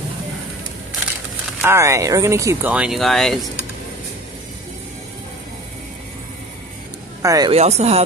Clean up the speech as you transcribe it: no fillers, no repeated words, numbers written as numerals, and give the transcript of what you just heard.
All right, we're gonna keep going, you guys. All right, we also have